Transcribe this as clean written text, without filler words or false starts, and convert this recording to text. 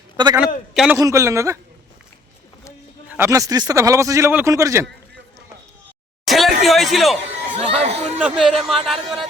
দাদা, কেন কেন খুন করলেন দাদা? আপনার স্ত্রীর সাথে ভালোবাসা ছিল বলে খুন করেছেন? ছেলের কি হয়েছিল? সম্পূর্ণ মেরে মার্ডার করে।